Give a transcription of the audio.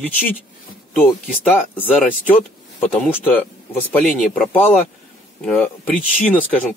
Лечить, то киста зарастет, потому что воспаление пропало, причина, скажем